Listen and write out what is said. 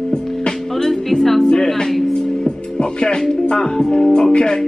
Oh, this beat sounds so nice. Okay, okay.